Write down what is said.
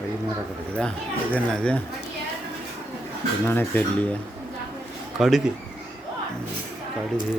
கை நேரம் கிடக்குதா? இது என்னது? என்னன்னே தெரியலையே. கடுகு, கடுகு.